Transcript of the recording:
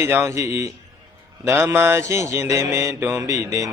ကြောင်းရှိ၏။ သမ္မာ ရှင်းရှင်းသည်မင်း တွံပိသင်